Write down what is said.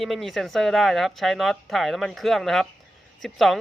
ไม่มีเซ็นเซอร์ได้นะครับ ใช้น็อตถ่ายน้ำมันเครื่องนะครับ 12